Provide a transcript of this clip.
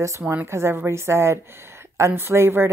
This one because everybody said unflavored.